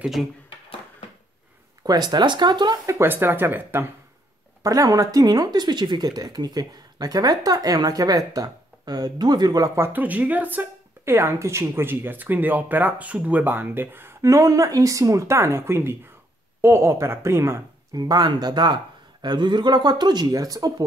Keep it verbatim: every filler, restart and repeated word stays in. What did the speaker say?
Packaging. Questa è la scatola e questa è la chiavetta. Parliamo un attimino di specifiche tecniche. La chiavetta è una chiavetta eh, due virgola quattro gigahertz e anche cinque gigahertz, quindi opera su due bande, non in simultanea, quindi o opera prima in banda da eh, due virgola quattro gigahertz oppure